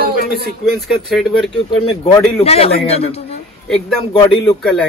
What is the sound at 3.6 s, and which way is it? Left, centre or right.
Speech, centre.